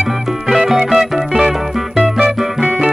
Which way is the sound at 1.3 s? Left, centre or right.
Right.